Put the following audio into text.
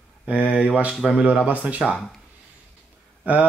Eu acho que vai melhorar bastante a arma.